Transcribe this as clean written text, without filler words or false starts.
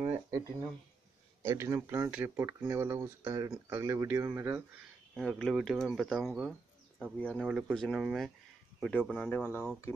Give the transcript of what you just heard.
मैं adenium plant report करने वाला हूँ अगले वीडियो में। मेरा अगले वीडियो में बताऊंगा। अभी आने वाले कुछ दिनों में वीडियो बनाने वाला हूँ कि।